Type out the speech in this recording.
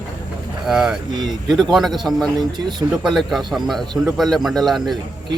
ఈ జిరుకోనకు సంబంధించి సుండుపల్లె మండలానికి